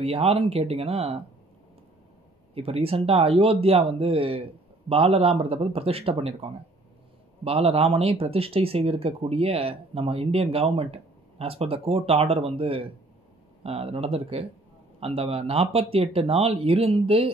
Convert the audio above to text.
யாருன்னு கேட்டிங்கன்னா, இப்போ ரீசெண்டாக அயோத்தியா வந்து பாலராமரத்தை பற்றி பிரதிஷ்டை பண்ணியிருக்காங்க. பாலராமனை பிரதிஷ்டை செய்திருக்கக்கூடிய நம்ம Indian government as per the court order வந்து அது நடந்திருக்கு. அந்த 48 நாள் இருந்து